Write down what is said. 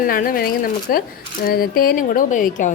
വേണമെങ്കിൽ നമുക്ക് തേനും കൂടെ ഉപയോഗിക്കാം.